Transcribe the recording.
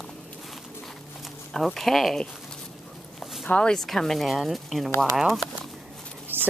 Okay. Polly's coming in in a while.